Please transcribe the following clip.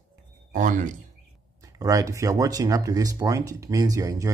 only. Alright, if you're watching up to this point, it means you're enjoying.